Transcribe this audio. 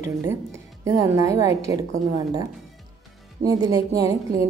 ഇത് നന്നായി വഴറ്റിയെടുക്കൊന്നും വേണ്ട. ഇനി ഇതിലേക്ക് ഞാൻ ക്ലീൻ